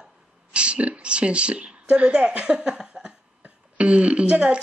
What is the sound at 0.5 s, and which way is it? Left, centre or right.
Speech, right.